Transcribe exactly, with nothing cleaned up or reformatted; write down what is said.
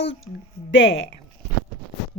B.